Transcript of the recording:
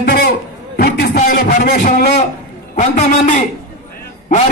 ఇద్దరు పూర్తి స్థాయిలో పర్యవేక్షణలో కొంతమంది.